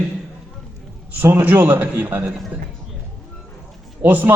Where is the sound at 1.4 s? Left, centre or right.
Right.